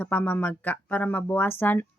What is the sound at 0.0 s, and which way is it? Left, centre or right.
A woman's voice, left.